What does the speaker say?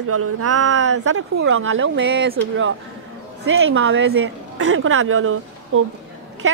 ပြောလို့ငါဇက်တစ်ခုတော့ငါလုံးမယ်ဆိုပြီးတော့ဇင်းအိမ်မှာပဲဇင်းခုနပြောလို့ဟို။